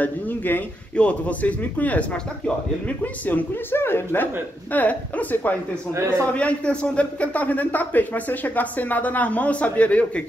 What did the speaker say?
De ninguém. E outro, vocês me conhecem, mas tá aqui, ó. Ele me conheceu, eu não conhecia ele, né? É, eu não sei qual é a intenção dele, eu só vi a intenção dele porque ele tá vendendo tapete, mas se ele chegasse sem nada nas mãos, eu saberia o que.